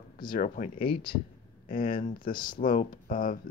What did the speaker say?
0.8 and the slope of